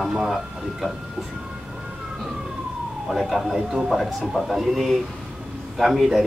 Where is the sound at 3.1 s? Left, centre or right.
Centre.